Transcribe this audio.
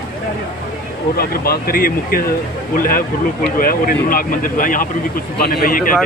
और अगर बात करें, ये मुख्य पुल है गुरलू पुल जो है और इंद्रुनाग मंदिर जो है, यहाँ पर भी कुछ दुकानें गई हैं क्या?